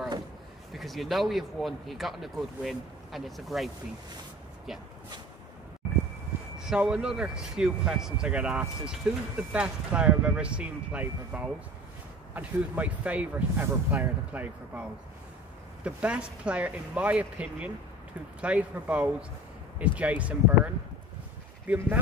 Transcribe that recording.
World, because you know you've won, you've gotten a good win, and it's a great beat. Yeah. So another few questions I get asked is, who's the best player I've ever seen play for Bohs, and who's my favourite ever player to play for Bohs? The best player, in my opinion, who played for Bohs is Jason Byrne. The amount